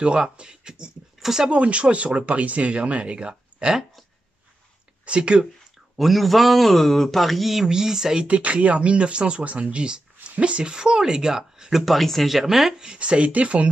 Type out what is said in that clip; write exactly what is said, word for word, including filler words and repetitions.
Il faut savoir une chose sur le Paris Saint-Germain, les gars. Hein? C'est que on nous vend euh, Paris, oui, ça a été créé en mille neuf cent soixante-dix. Mais c'est faux, les gars. Le Paris Saint-Germain, ça a été fondé